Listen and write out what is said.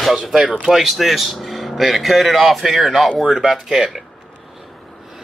Because if they'd replaced this, they'd have cut it off here and not worried about the cabinet.